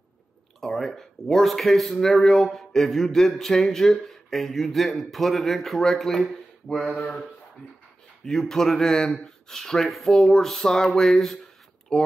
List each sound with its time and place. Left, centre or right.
0.6 s speech: centre
8.3 s speech: centre